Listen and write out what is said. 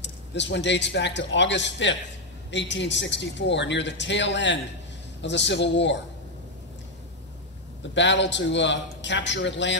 This one dates back to August 5th, 1864, near the tail end of the Civil War. The battle to capture Atlanta.